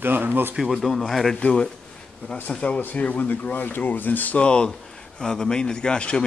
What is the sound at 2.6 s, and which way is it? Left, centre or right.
Speech, left.